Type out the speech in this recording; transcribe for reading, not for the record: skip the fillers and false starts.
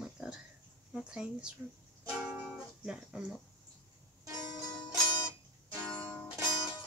My god. Am I playing this wrong? No, I'm not.